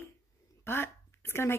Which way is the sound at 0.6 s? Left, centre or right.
Left.